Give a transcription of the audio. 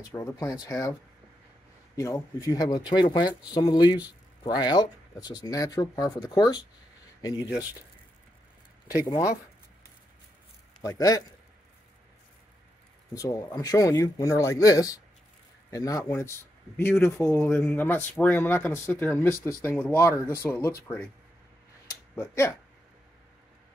Grow. Their plants have, you know, if you have a tomato plant, some of the leaves dry out. That's just natural, par for the course. And you just take them off like that. And so I'm showing you when they're like this and not when it's beautiful. And I'm not spraying. I'm not going to sit there and mist this thing with water just so it looks pretty. But yeah.